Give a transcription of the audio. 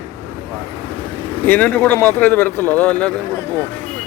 നീനുവിന്റെ കൂടെ മാത്രമേ ഇത് വരത്തുള്ളൂ, അതോ എല്ലാവരും കൂടെ പോവും?